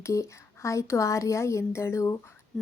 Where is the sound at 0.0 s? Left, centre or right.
Left.